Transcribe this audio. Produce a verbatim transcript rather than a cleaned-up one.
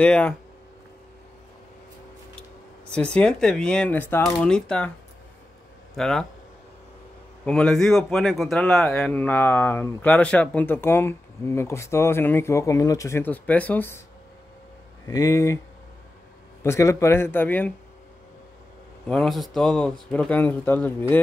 Sea. Se siente bien, está bonita, ¿verdad? Como les digo, pueden encontrarla en uh, claroshop punto com. Me costó, si no me equivoco, mil ochocientos pesos. Y pues, ¿qué les parece? ¿Está bien? Bueno, eso es todo. Espero que hayan disfrutado del video.